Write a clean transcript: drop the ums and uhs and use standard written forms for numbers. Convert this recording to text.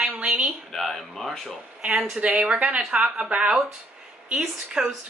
I'm Lainey. And I'm Marshall. And today we're going to talk about East Coast